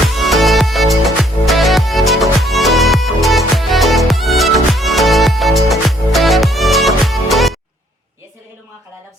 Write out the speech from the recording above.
Yes, hello, hello mga kalalabs.